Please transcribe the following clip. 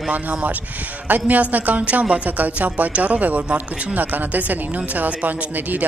Համար։ Այդ միասնականության բացակայության պատճառով է, որ մարդկությունն ականատես է լինում ցեղասպանությունների։